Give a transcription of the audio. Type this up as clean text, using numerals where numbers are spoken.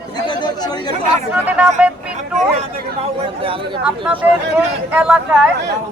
নাসিরউদ্দিন আহমেদ পিন্টু আপনাদের এই এলাকায়।